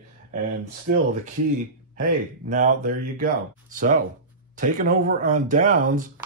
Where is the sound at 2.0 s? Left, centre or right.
Right.